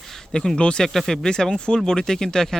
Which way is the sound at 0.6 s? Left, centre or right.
Left.